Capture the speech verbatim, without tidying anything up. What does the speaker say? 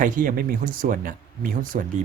ครที่ยังไม่มีหุ้นส่วนน่ะมีหุ้นส่วนดี